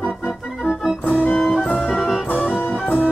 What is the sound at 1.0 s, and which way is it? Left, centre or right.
Music, left.